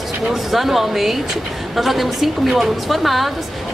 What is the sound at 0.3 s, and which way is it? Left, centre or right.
A woman's voice, centre.